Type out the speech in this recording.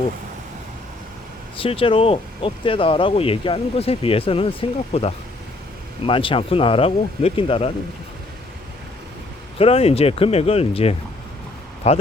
실제로 억대다라고 얘기하는 것에 비해서는 생각보다 많지 않구나라고 느낀다라는 거죠. 그런 이제 금액을 이제.